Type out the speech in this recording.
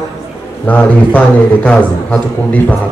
Na aliifanya ile kazi, hatukumlipa.